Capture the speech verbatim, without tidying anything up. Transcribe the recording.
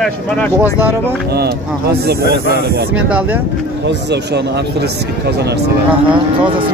Bo'g'ozlari bor? Ha, toza bo'g'ozlari bor. Sementalda ham? Toza o'shani avstriyskiy toza narsalar. Aha, toza.